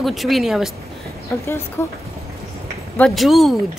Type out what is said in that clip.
कुछ भी नहीं है, बस बोलते हैं उसको वजूद।